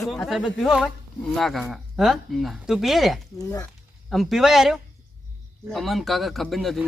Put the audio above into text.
આ શરબત પીવો હવે? ના કાકા. હા? ના. તું પીએ રે? આમ પીવાય યાર? અમન કાકા ખબર નથી.